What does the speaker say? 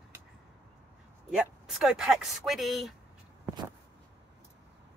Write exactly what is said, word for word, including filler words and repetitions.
Yep, Scopex Squiddy.